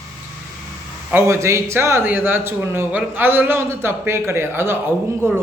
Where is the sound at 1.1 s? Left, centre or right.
Right.